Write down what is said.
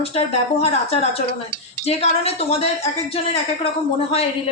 মানুষটার ব্যবহার, আচার আচরণে, যে কারণে তোমাদের এক একজনের এক এক রকম মনে হয়। এই।